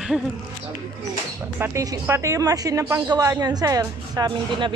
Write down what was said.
Pati yung machine na panggawa niyan, sir. Sa amin din na.